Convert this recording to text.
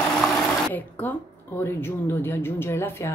Ecco, ora è giunto di aggiungere la fiala.